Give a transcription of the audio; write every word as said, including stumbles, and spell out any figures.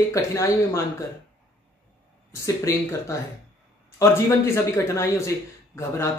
कठिनाई में मानकर उससे प्रेम करता है और जीवन की सभी कठिनाइयों से घबराता।